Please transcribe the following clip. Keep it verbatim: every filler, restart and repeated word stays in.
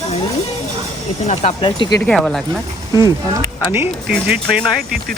आणि इथून आता आपल्याला तिकीट घ्यावं लागणार. आणि ती जी ट्रेन आहे ती.